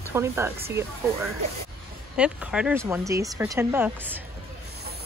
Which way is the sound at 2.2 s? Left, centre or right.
Centre.